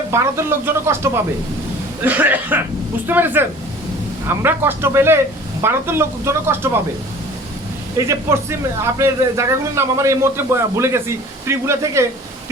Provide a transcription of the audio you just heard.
ভারতের লোকজন কষ্ট পাবে। বুঝতে পেরেছেন? আমরা কষ্ট পেলে ভারতের লোকজন কষ্ট পাবে। এই যে পশ্চিম, আপনার জায়গাগুলোর নাম আমার এই মুহূর্তে ভুলে গেছি, ত্রিপুরা থেকে।